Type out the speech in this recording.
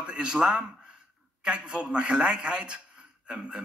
De islam kijkt bijvoorbeeld naar gelijkheid.